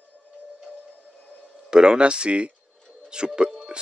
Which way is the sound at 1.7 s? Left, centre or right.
Right.